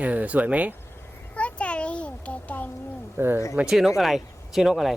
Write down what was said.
เออสวยไหม ก็จะได้เห็นไกลๆนู่น เออมันชื่อนกอะไร ชื่อนกอะไร